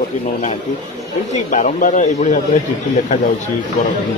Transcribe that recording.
ନେଉନାହାନ୍ତି। ଏମିତି ବାରମ୍ବାର ଏଇଭଳି ଭାବରେ ଚିଠି ଲେଖାଯାଉଛି।